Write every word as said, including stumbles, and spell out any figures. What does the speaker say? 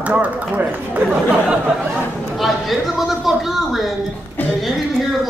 Dark quick. I gave the motherfucker a ring, and he ain't even here to